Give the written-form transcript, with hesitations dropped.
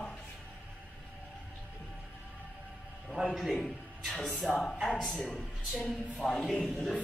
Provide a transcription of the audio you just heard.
Right leg, thở ra, exhale, chân phải lên.